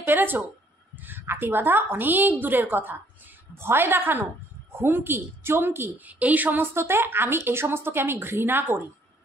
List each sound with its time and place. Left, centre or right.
0.0 s a woman's voice: right
6.0 s a woman's voice: right